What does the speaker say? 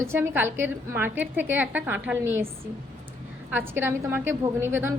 বলছি আমি কালকের মার্কেট থেকে একটা কাঁঠাল নিয়ে এসেছি, আজকের আমি তোমাকে ভোগ নিবেদন।